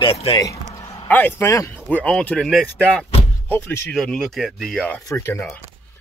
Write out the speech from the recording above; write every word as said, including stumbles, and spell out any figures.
That thing. All right, fam, we're on to the next stop. Hopefully she doesn't look at the uh, freaking uh,